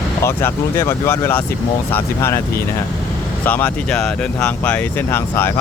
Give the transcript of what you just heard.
ออกจากกรุงเทพอภิวัฒน์เวลา 10โมง35 นาทีนะฮะ สามารถที่จะเดินทางไปเส้นทางสายภาค